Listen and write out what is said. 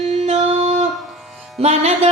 ಮನದ.